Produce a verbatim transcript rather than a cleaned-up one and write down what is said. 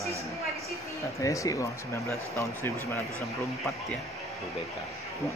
Katanya sih uang sembilan belas tahun seribu sembilan ratus enam puluh empat ya. U B K.